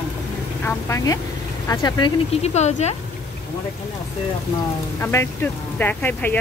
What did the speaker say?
আমপাংয়ে। আচ্ছা, আপনার এখানে কি কি পাওয়া যায়? আমার এখানে আছে আপনার, আমরা একটু দেখাই ভাইয়া।